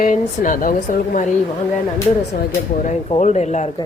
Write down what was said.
Friends, நான் தான் உங்கள் செல்வகுமாரி. வாங்க நண்டு ரசம் வைக்க போகிறேன். கோல்டு எல்லாருக்கும்.